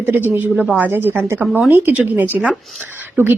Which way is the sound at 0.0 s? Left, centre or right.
Right.